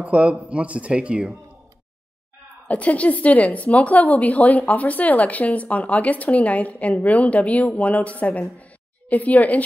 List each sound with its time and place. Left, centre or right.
0.0 s speech: right
2.7 s a woman's voice: left